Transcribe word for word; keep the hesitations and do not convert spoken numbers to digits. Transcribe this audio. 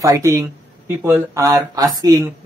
Fighting, people are asking.